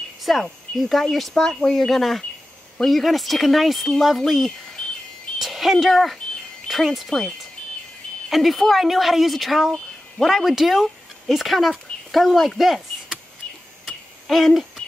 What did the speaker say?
So you've got your spot where you're gonna stick a nice, lovely, tender transplant. And before I knew how to use a trowel, what I would do is kind of go like this and